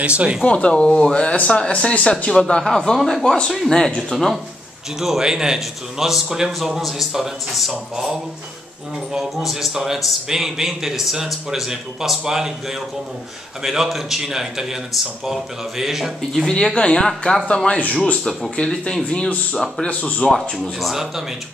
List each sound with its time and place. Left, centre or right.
0.0 s speech: right
0.4 s a man's voice: left; by 3.3 s centre
3.7 s speech: centre
5.0 s a man's voice: centre
16.4 s speech: centre
18.6 s speech: centre